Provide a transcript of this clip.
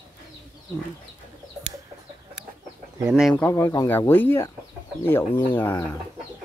Thì anh em có cái con gà quý á, ví dụ như là.